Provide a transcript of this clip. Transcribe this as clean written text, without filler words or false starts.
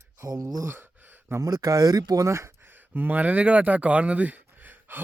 അല്ലോ, നമ്മൾ കയറി പോന്ന മലനിരകളായിട്ടാ കാണുന്നത്.